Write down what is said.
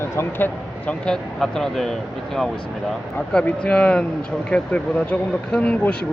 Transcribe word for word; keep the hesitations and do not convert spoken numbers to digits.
Junket junket 파트너들 미팅하고 있습니다. 아까 미팅한 junket들보다 조금 더 큰 곳이고.